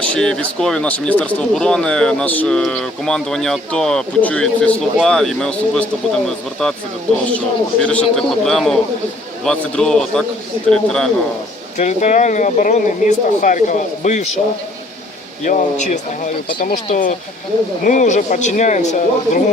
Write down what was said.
Наші військові, наше Міністерство оборони, наше командування АТО почують ці слова, і ми особисто будемо звертатися для того, щоб вирішити проблему 22-го, так, територіального. Территориальной обороны міста Харькова, бывшего. Я вам честно говорю, потому что мы уже подчиняемся другому.